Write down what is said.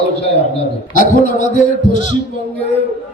ভরসায় আপনাদের। এখন আমাদের পশ্চিমবঙ্গে।